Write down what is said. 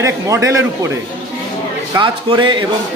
Direct মডেলের উপরে কাজ করে এবং।